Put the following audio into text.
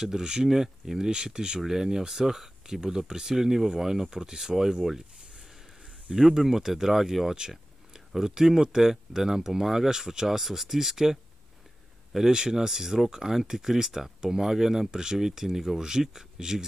Družine in rešiti življenja vseh, ki bodo prisiljeni v vojno proti svoji volji. Ljubimo te, dragi oče. Rotimo te, da nam pomagaš v času stiske, reši nas iz rok Antikrista, pomagaj nam preživeti njegov žig, žig.